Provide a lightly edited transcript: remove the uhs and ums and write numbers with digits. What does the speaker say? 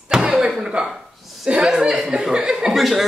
Stay away from the car. Stay away from the car. I'm pretty sure.